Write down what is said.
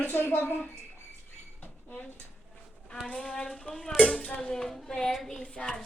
சொல்லு பார்ப்போம். அனைவருக்கும் வணக்கம். என் பெயர் திசான்.